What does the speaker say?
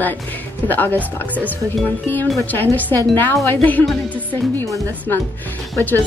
But for the August box, it was Pokemon themed, which I understand now why they wanted to send me one this month, which was